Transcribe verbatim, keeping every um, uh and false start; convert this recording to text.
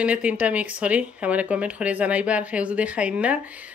তিনটা মিক্স করি আমার কমেন্ট করে জানাইবা। আর কেউ যদি খাইন না।